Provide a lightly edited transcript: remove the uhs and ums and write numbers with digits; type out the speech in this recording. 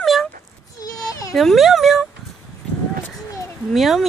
喵，喵喵，喵。